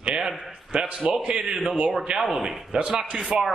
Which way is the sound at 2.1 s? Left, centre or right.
Right.